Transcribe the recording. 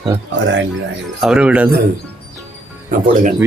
അവരായത്. അവരെ വീടത്? അപ്പോൾ.